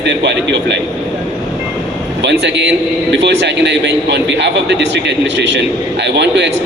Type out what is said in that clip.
Their quality of life. Once again, before starting the event, on behalf of the district administration, I want to express